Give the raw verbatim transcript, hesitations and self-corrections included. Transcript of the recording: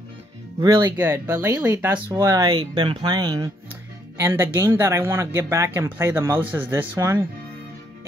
Really good. But lately, that's what I've been playing. And the game that I want to get back and play the most is this one.